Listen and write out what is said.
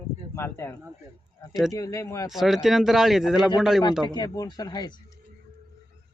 माल तयार होतो. आणि ते लय महत्वाचं. सडतीनंतर आळी येते, त्याला बोंडाळी म्हणतो आपण. 5% बोंडसड आहेच.